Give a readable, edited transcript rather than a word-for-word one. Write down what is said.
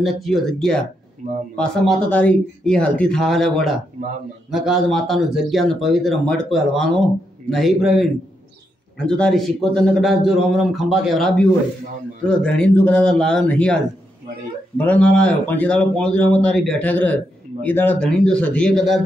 ચિયો જગ્યા પાછા માતા તારી એ હલતી થાવા લે વડા નકાજ માતાનું જગ્યા ને પવિત્ર મઠ કોઈ હલવાનો નહીં પ્રવીણ. અને જો તારી સિકોતરને કદાચ જો રોમ રોમ ખંભા કેવરાવ્યું હોય તો ધણીને જો કદાચ લાવ્યો નહીં આજ, ભલે ના લાવ્યો, પણ જે દાડો પોણજરામાં તારી બેઠક રહે એ દાડો ધણીને જો સધીએ કદાચ.